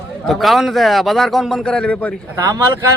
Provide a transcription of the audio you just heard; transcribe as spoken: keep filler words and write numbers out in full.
तर काऊन ते बाजार काऊन बंद करायला व्यापारी? आता आम्हाला काय.